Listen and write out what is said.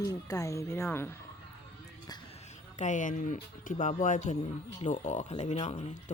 ปิ้งไก่พี่น้อง ไก่อันที่บ่าวบอยเพิ่นโละออกหั้นแหละพี่น้อง